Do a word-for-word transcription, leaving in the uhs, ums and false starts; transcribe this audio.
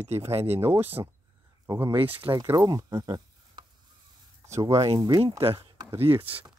Die feine Nasen, nachher möcht's gleich graben. Sogar im Winter riecht's.